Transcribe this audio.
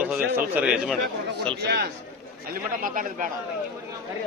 ಸ್ವಲ್ಪ ಸರಿ ಯಜಮಾನ್ರಿ, ಸ್ವಲ್ಪ ಸರಿ. ಅಲ್ಲಿ ಮಟ್ಟ ಮಾತಾಡೋದು ಬೇಡ.